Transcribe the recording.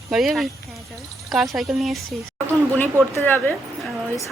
বাড়ি যাবি? কার সাইকেল নিয়ে এসেছিস? এখন বুনি পড়তে যাবে ওই।